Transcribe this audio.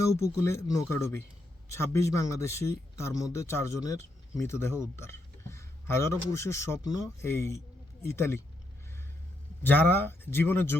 উপকূলে নৌকাডুবি, 26 বাংলাদেশি, তার মধ্যে 4 জনের মৃতদেহ উদ্ধার। হাজারো পুরুষের স্বপ্ন এই ইতালি, যারা জীবনে।